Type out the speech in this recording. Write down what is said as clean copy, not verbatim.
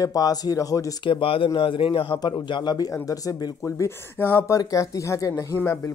पास ही रहो। जिसके बाद नाज़रीन यहाँ पर उजाला भी अंदर से बिल्कुल भी यहाँ पर कहती है कि नहीं, मैं बिल्कुल।